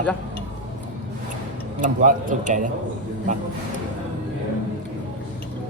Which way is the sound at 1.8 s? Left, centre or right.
Right.